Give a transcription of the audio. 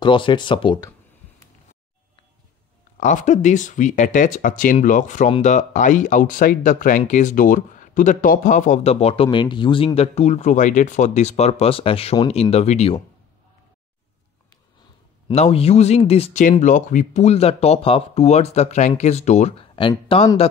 crosshead support. After this, we attach a chain block from the eye outside the crankcase door to the top half of the bottom end using the tool provided for this purpose as shown in the video. Now using this chain block, we pull the top half towards the crankcase door and turn the